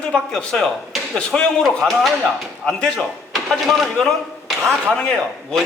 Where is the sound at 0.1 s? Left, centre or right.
Centre.